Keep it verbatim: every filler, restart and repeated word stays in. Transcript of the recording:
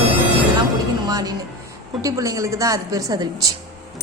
இதெல்லாம் பிடிக்கணுமா அப்படின்னு. குட்டி பிள்ளைங்களுக்கு தான் அது பெருசாக தெரியும்.